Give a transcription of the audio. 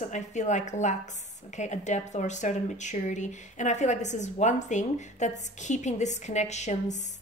I feel like lacks, okay, a depth or a certain maturity. And I feel like this is one thing that's keeping this connection